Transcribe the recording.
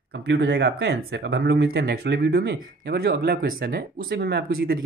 Complete हो जाएगा आपका आंसर। अब हम लोग मिलते हैं नेक्स्ट वाले वीडियो में। यहाँ पर जो अगला क्वेश्चन है उसे भी मैं आपको इसी तरीके।